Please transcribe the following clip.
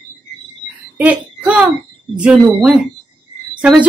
Et quand Dieu nous oint, ça veut dire